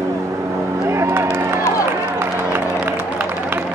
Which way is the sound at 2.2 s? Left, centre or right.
Right.